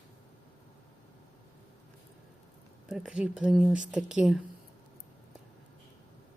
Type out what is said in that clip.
Прикріплені ось такі.